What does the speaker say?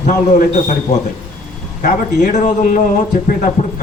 14 రోజులు అయితే సరిపోతాయి. కాబట్టి 7 రోజుల్లో చెప్పేటప్పుడు.